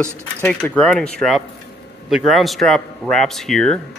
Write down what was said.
Just take the grounding strap. The ground strap wraps here.